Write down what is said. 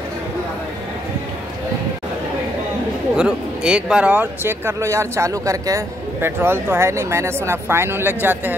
गुरु एक बार और चेक कर लो यार चालू करके, पेट्रोल तो है नहीं, मैंने सुना फाइन उन लग जाते हैं।